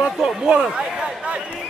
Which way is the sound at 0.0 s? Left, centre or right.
Centre.